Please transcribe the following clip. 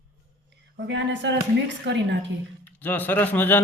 હવે આને સરસ મિક્સ કરી નાખીએ. જો સરસ મજાનું.